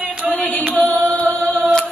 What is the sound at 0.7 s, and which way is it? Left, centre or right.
Singing, left.